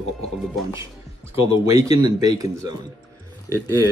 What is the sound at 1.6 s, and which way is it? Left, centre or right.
Speech, centre.